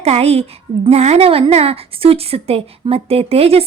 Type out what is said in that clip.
ಕಾಯಿ ಜ್ಞಾನವನ್ನು ಸೂಚಿಸುತ್ತೆ ಮತ್ತು ತೇಜಸ್.